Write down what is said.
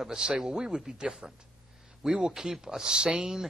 Of us say, well, we would be different. We will keep a sane